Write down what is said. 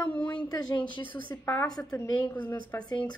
Muita gente, isso se passa também com os meus pacientes.